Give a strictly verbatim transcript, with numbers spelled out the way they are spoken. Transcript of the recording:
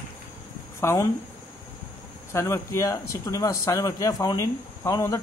Found cyanobacteria, Scytonema cyanobacteria found in found on the.